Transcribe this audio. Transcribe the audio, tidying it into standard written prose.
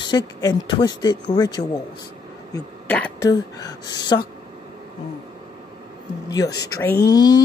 Sick and twisted rituals. You got to suck your strange.